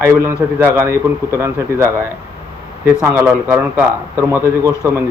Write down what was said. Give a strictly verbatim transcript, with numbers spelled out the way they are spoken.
आईवडिलांसाठी जागा नाही, पण कुत्र्यांसाठी जागा आहे हे सांगायला लागलं. कारण का तर महत्त्वाची गोष्ट म्हणजे.